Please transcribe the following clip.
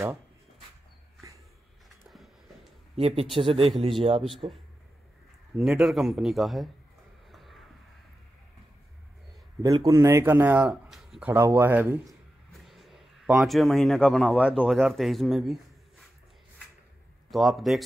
ये पीछे से देख लीजिए आप इसको, निडर कंपनी का है, बिल्कुल नए का नया खड़ा हुआ है। अभी 5वें महीने का बना हुआ है 2023 में भी। तो आप देख।